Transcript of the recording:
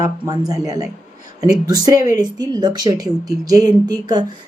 अपमान झालेला आहे आणि दुसऱ्या वेळेस ती लक्ष ठेवतील. जयंती.